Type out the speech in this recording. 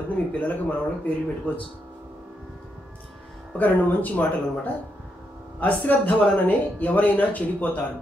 మీ పిల్లలకు మనవాళ్ళకి పేర్లు పెట్టుకోవచ్చు. ఒక రెండు మంచి మాటలు అనమాట. అశ్రద్ధ వలననే ఎవరైనా చెడిపోతారు.